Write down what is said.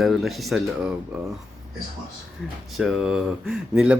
Laro na siya sa loob. Oh. Yes, boss. So, nilabas.